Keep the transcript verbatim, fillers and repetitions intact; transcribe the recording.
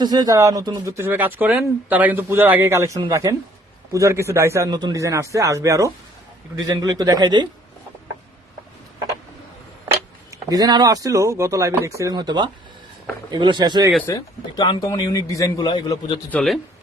যারা নতুন উদ্যোক্তা হিসেবে কাজ করেন, তারা কিন্তু পূজার আগে কালেকশন রাখেন। পূজার কিছু ডাইসার নতুন ডিজাইন আসছে, আসবে আরো। একটু ডিজাইনগুলো একটু দেখাই দিই। ডিজাইন আরো আসছিল, গত লাইভে দেখছিলেন হয়তো বা, এগুলো শেষ হয়ে গেছে। একটু আনকমন ইউনিক ডিজাইনগুলো, এগুলো পূজাতে চলে।